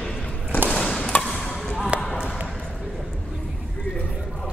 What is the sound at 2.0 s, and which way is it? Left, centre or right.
Basketball bounce, left.